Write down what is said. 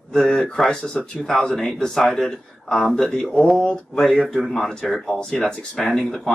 The crisis of 2008 decided that the old way of doing monetary policy, that's expanding the